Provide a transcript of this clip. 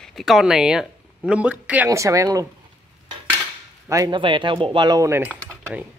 Cái con này á, nó mới căng xà beng luôn. Đây, nó về theo bộ ba lô này này. Đấy.